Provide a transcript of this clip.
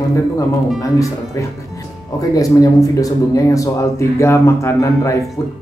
Konten tuh nggak mau, nangis teriak. Oke guys, menyambung video sebelumnya yang soal 3 makanan dry food.